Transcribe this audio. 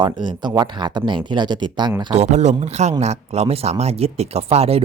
ก่อนอื่นต้องวัดหาตำแหน่งที่เราจะติดตั้งนะครับ ตัวพัดลมค่อนข้างหนัก เราไม่สามารถยึดติดกับฝ้าได้